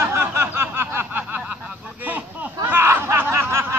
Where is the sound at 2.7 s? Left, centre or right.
Right.